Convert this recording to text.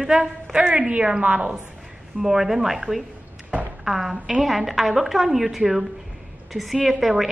The third year models, more than likely. And I looked on YouTube to see if there were